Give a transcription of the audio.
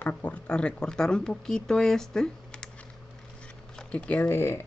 a recortar un poquito este, que quede.